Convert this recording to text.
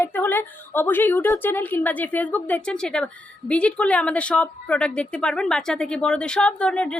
দেখতে হলে অবশ্যই ইউটিউব চ্যানেল কিংবা যে ফেসবুক দেখছেন সেটা ভিজিট করলে আমাদের সব প্রোডাক্ট দেখতে পারবেন। বাচ্চা থেকে বড়দের সব ধরনের ড্রেস।